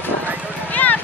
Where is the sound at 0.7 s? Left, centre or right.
Left.